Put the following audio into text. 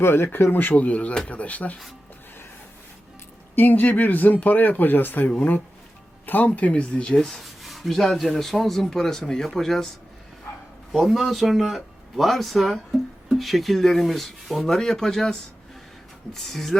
Böyle kırmış oluyoruz arkadaşlar. İnce bir zımpara yapacağız tabii bunu. Tam temizleyeceğiz. Güzelce son zımparasını yapacağız. Ondan sonra varsa şekillerimiz, onları yapacağız. Sizler